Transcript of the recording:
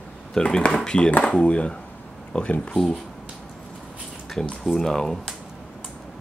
Terrapin can pee and poo, yeah. Or can poo. Can poo now.